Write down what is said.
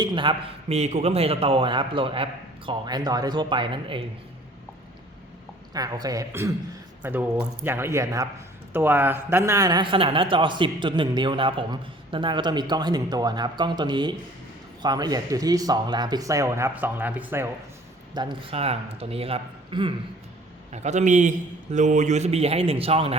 นะครับ มี Google Play Store นะครับ โหลดแอปของ Android ได้ทั่วไปนั่นเอง อ่ะโอเค มาดูอย่างละเอียดนะครับ ตัวด้านหน้านะ ขนาดหน้าจอ 10.1 นิ้วนะครับผม ด้านหน้าก็จะมีกล้องให้ 1 ตัวนะครับ กล้องตัวนี้ความละเอียดอยู่ที่ 2 ล้านพิกเซลนะครับ 2 ล้านพิกเซล ด้านข้างตัวนี้ครับ ก็จะมีรู USB ให้ 1 ช่องนะ